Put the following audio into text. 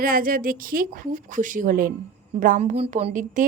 রাজা দেখে খুব খুশি হলেন। ব্রাহ্মণ পণ্ডিতদের।